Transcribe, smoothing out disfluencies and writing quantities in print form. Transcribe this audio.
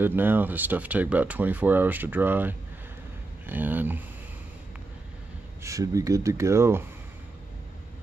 Good now. This stuff will take about 24 hours to dry and should be good to go.